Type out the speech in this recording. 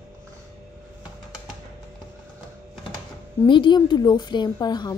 Medium to low flame पर हम